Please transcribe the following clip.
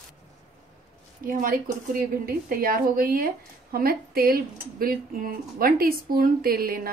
ये हमारी कुरकुरी भिंडी तैयार हो गई है। हमें तेल 1 टीस्पून तेल लेना।